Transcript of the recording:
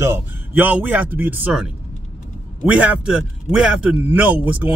Dove. Y'all, we have to be discerning. We have to know what's going